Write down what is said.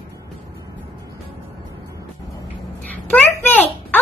Perfect!